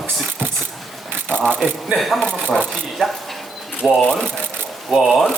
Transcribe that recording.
복스. 아, 예. 네, 한 번만 더 시작. One, one.